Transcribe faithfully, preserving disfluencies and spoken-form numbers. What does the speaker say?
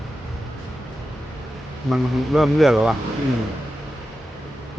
มันเริ่มเลี่ยนแล้วว่ะอืม